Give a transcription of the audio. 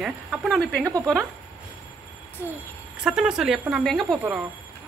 அப்போ நம்ம இப்போ எங்கே போக போகிறோம்? சத்தமாக சொல்லி, அப்போ நம்ம எங்கே போக போகிறோம்?